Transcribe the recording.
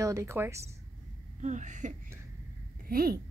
Course. Oh, thanks.